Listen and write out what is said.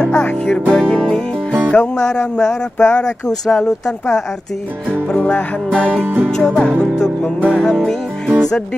Berakhir begini. Kau marah-marah padaku selalu tanpa arti. Perlahan lagi ku coba untuk memahami. Sedih.